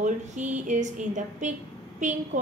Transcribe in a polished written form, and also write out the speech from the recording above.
He is in the pink.